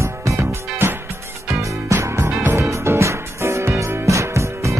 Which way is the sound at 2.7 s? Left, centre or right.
Right.